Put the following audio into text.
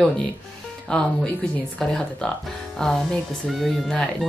ように、もう育児に疲れ果てた、メイクする余裕ない。もう。